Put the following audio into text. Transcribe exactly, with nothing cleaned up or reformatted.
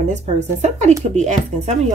This person, somebody could be asking, some of y'all.